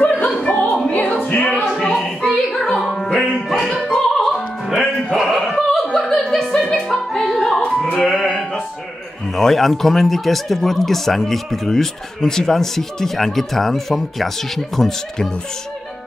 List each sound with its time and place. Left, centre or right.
0.0 s music: centre
1.1 s music: centre
5.3 s a sound: centre
5.6 s music: centre
9.4 s speech: centre